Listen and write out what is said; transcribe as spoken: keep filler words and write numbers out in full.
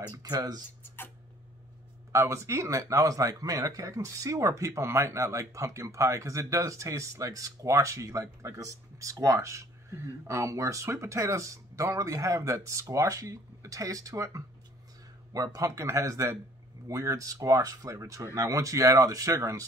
Because I was eating it and I was like, man, okay, I can see where people might not like pumpkin pie because it does taste like squashy, like like a squash. Mm-hmm. Um, where sweet potatoes don't really have that squashy taste to it, where pumpkin has that weird squash flavor to it. Now, once you add all the sugar and